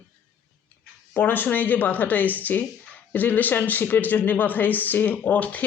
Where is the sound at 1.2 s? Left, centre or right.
Left.